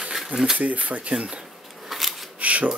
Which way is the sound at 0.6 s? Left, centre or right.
Right.